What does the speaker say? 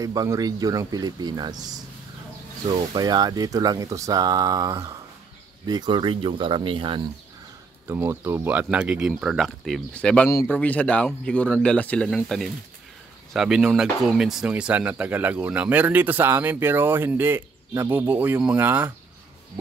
Ibang region ng Pilipinas. So kaya dito lang ito sa Bicol region karamihan tumutubo at nagiging productive. Sa ibang probinsya daw, siguro nagdala sila ng tanim. Sabi nung nag-comments nung isa na taga Laguna, meron dito sa amin pero hindi nabubuo yung mga